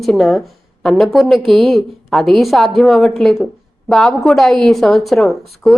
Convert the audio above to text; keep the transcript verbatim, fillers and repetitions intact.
అన్నపూర్ణకి అది సాధ్యం అవ్వట్లేదు. బాబు కూడా ఈ సంవత్సరం స్కూల్.